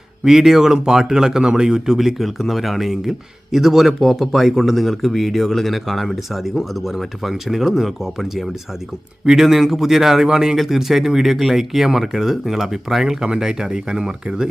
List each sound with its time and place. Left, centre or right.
0.3 s speech: centre